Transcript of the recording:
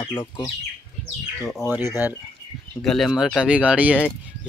आप लोग को। तो और इधर ग्लैमर का भी गाड़ी है।